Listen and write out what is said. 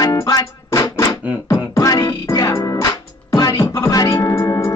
Body, yeah. Body, body.